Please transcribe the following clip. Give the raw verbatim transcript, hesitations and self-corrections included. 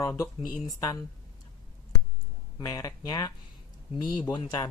Produk mie instan mereknya Mie Bon Cabe.